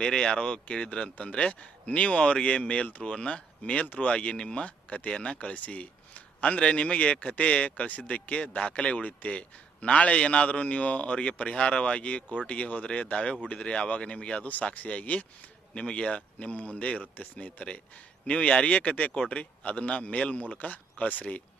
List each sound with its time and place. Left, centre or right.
0.0 s a man's voice: centre
3.8 s a man's voice: left
6.4 s a man's voice: left
14.6 s a man's voice: left
19.1 s a man's voice: left
19.6 s a man's voice: left